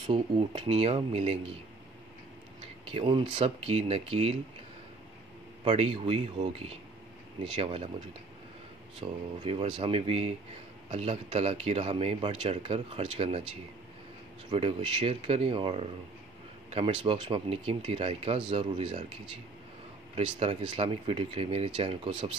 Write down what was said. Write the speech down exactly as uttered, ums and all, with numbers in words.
सौ ऊँटनियाँ मिलेंगी कि उन सब की नकील पड़ी हुई होगी। नीचे वाला मौजूद है। सो व्यूवर्स, हमें भी अल्लाह ताला की राह में बढ़ चढ़ कर ख़र्च करना चाहिए। सो वीडियो को शेयर करें और कमेंट्स बॉक्स में अपनी कीमती राय का ज़रूर इजहार कीजिए और इस तरह की इस्लामिक वीडियो के लिए मेरे चैनल को सब्सक्राइब।